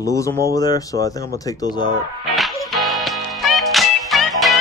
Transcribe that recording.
Lose them over there, so I think I'm gonna take those out.